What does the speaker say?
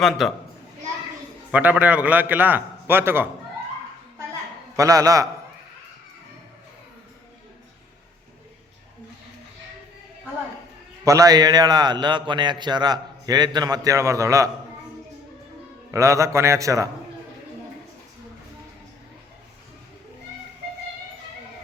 ಬಂತು. ಪಟ ಪಟ ಹೇಳ್ಬೇಕು. ಳ ಹಾಕಿಲ್ಲ. ಪ ತಗೋ. ಫಲ ಲ. ಫಲ ಹೇಳ್ಯಾಳ. ಲ ಕೊನೆ ಅಕ್ಷರ ಹೇಳಿದ್ದನ್ನು ಮತ್ತೆ ಹೇಳ್ಬಾರ್ದು. ಳ, ಳದ ಕೊನೆ ಅಕ್ಷರ.